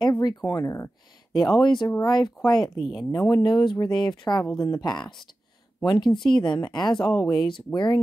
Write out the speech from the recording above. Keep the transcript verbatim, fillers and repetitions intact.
every corner. They always arrive quietly, and no one knows where they have traveled in the past. One can see them, as always, wearing